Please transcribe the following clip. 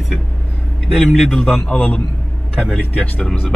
Gidelim Lidl'dan alalım temel ihtiyaçlarımızı.